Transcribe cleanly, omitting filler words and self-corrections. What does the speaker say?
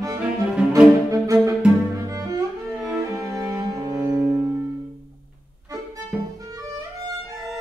(no speech)